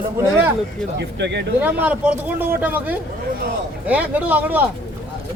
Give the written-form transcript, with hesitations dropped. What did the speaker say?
ഇതിനെ മലപ്പുറത്ത് കൊണ്ടുപോട്ടെ നമുക്ക്. ഇങ്ങോട്ട് വാ, അങ്ങോട്ട് വാ.